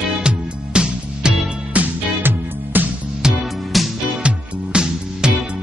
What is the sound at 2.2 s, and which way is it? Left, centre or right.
Music, right.